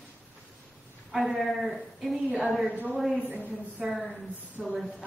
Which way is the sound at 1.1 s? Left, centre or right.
Centre.